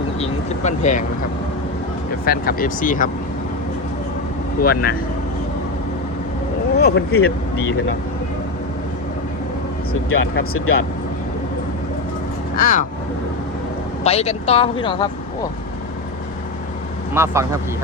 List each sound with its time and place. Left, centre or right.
0.2 s speech: left
2.2 s speech: left
4.6 s speech: left
6.7 s speech: left
9.9 s speech: left
12.5 s speech: left
14.0 s speech: centre
17.2 s speech: centre